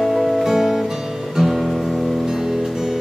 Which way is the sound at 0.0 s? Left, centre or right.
Centre.